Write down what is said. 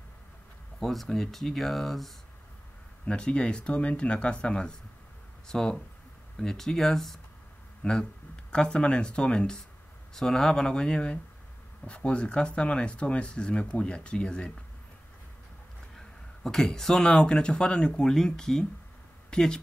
Of course kwenye triggers na trigger installment na customers. So kwenye triggers na customer na installments. So na hapa na kwenyewe of course customer na installments zimekuja trigger zetu. Okay, so now kinachofuata ni kulinki PHP.